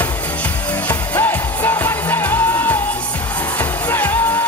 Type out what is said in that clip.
Hey, somebody say oh! Say oh!